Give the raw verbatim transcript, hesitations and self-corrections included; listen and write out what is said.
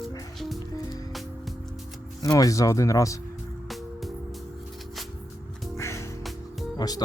Ну, ось за один раз. Ось так.